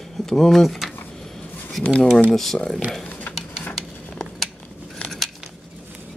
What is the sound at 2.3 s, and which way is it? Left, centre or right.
Speech, centre.